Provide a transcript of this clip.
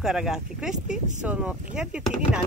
Ragazzi, questi sono gli abietini nani.